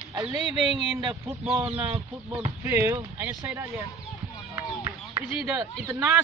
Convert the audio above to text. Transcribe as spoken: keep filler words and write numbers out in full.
I living in the football uh, football field. I can say that, yeah. This is the international.